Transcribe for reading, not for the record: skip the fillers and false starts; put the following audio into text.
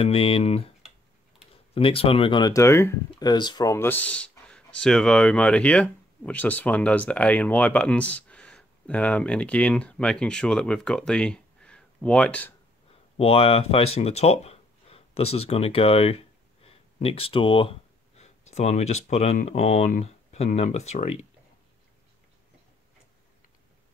And then the next one we're going to do is from this servo motor here, which this one does the A and Y buttons. And again, making sure that we've got the white wire facing the top. This is going to go next door to the one we just put in on pin number 3.